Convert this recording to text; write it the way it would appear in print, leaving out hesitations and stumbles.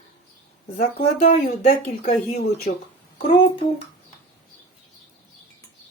Закладаю декілька гілочок кропу.